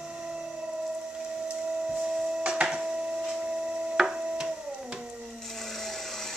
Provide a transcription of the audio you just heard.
(no speech)